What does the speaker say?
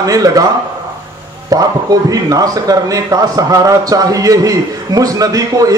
लगा। पाप को भी नाश करने का सहारा चाहिए ही। मुझ नदी को।